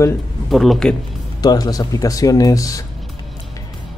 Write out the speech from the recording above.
Por lo que todas las aplicaciones.